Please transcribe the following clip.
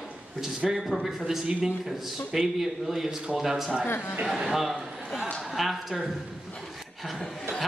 Which is very appropriate for this evening because, baby, it really is cold outside. After.